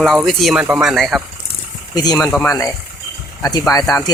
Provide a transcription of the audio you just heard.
เราวิธีมันประมาณไหนครับ วิธีมันประมาณไหน อธิบายตามที่